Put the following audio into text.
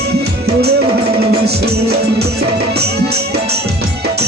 তোরে ভালোবেসে।